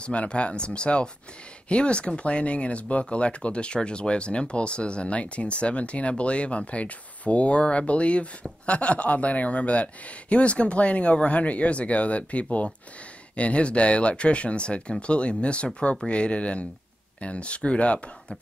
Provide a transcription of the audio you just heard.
Amount of patents himself. He was complaining in his book, Electrical Discharges, Waves, and Impulses, in 1917, I believe, on page 4, I believe. Oddly, I remember that. He was complaining over 100 years ago that people in his day, electricians, had completely misappropriated and screwed up the